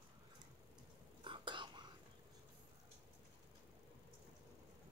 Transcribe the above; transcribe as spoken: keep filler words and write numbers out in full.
Oh, come on.